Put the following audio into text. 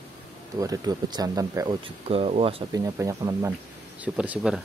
Tuh ada dua pejantan PO juga. Wah, sapinya banyak teman-teman. Super super.